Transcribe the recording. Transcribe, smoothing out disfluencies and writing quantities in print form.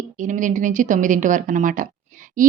8 నుంచి 9 వరకు అనమాట. ఈ